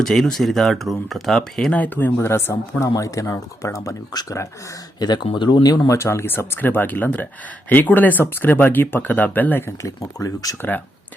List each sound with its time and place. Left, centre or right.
0.0 s speech: centre
1.7 s speech: left
2.8 s speech: left
4.9 s speech: left
5.9 s speech: left
9.6 s speech: left
10.6 s speech: left